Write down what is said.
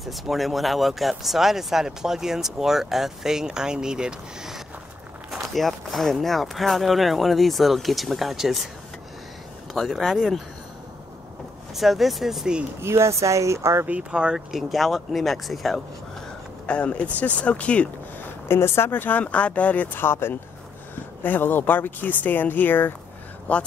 This morning when I woke up, so I decided plug-ins were a thing I needed. Yep, I am now a proud owner of one of these little Gitche-Gotchas. Plug it right in. So this is the USA RV Park in Gallup, New Mexico. It's just so cute. In the summertime, I bet it's hopping. They have a little barbecue stand here. Lots